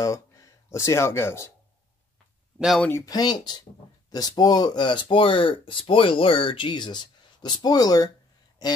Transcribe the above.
Let's see how it goes. Now, when you paint the spoiler.